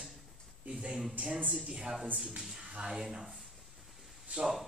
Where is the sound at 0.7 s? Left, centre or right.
Right.